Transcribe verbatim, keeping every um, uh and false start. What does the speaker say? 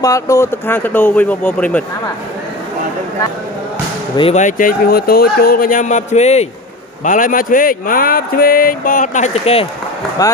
បាល់ដូរទៅខាងកដោវិញបងប្អូនប្រិមិត្ត វីវាយចេញពីហូតូចូលកញ្ញាម៉ាប់ឆ្វេង បាល់ហើយមកឆ្វេង ម៉ាប់ឆ្វេងបោះដាច់ចកេះ។